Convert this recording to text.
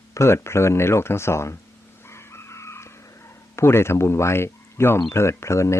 เพลิดเพลินในโลกทั้งสอง ผู้ใดทำบุญไว้ย่อมเพลิดเพลินใน